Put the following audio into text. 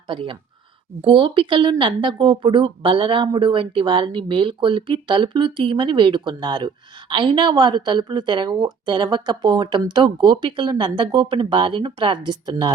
తాత్పర్యం: గోపికలు నందగోపుడు, బలరాముడు వంటి వారిని మేల్కొలిపి తలుపులు తీయమని వేడుకున్నారు. అయినా వారు తలుపులు తెరవకపోవటంతో గోపికలు నందగోపుని భార్యను ప్రార్థిస్తున్నారు.